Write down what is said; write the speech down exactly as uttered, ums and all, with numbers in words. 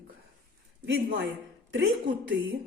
Він має три кути.